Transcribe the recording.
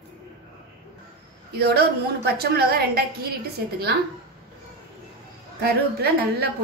இதோட ஒரு 3 பச்சை மிளகாய் ரெண்டாக கீறிட்டு சேர்த்துக்கலாம். கருவேப்பிலை நல்லா.